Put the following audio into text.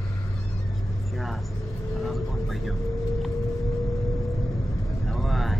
Сейчас, на разгон пойдем. Давай.